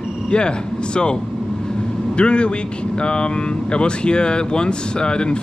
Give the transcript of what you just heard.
Yeah, so during the week I was here once. I didn't